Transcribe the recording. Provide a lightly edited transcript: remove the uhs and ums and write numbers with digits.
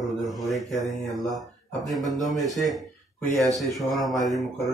उधर हो रहे, कह रही हैं अल्लाह अपने बंदों में से कोई ऐसे शौहर हमारे लिए मुकर्रर।